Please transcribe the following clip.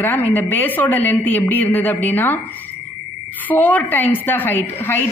இந்த பேஸோட லென்த் எப்படி இருந்தது அப்படின்னா 4 times the height.